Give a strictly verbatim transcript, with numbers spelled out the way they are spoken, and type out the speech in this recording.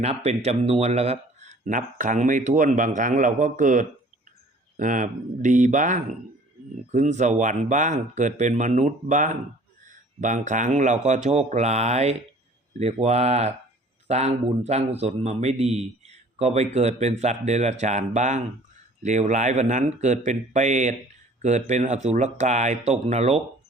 นับเป็นจำนวนแล้วครับ นับครั้งไม่ถ้วนบางครั้งเราก็เกิด ดีบ้าง ขึ้นสวรรค์บ้าง เกิดเป็นมนุษย์บ้าง บางครั้งเราก็โชคร้าย เรียกว่าสร้างบุญสร้างกุศลมาไม่ดี ก็ไปเกิดเป็นสัตว์เดรัจฉานบ้าง เลวร้ายกว่านั้นเกิดเป็นเปรตเกิดเป็นอสุรกายตกนรก